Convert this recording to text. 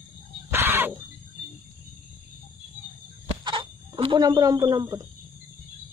Ampun, ampun, ampun, ampun.